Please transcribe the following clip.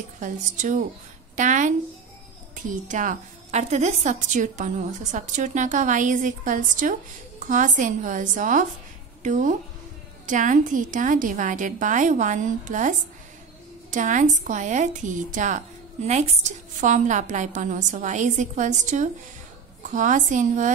Equals to tan theta. அடுத்தது substitute பண்ணுவோம். So சப்ஸ்டியூட்னாக்கா y is equals to cos inverse of 2 tan theta divided by 1 plus tan square theta. Next formula apply பண்ணுவோம். So y is equals to cos inverse.